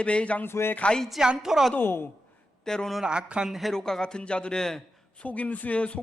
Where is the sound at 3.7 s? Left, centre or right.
Centre.